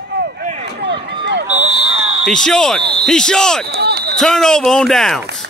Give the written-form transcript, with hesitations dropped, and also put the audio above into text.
He's short. He's short. Turnover on downs.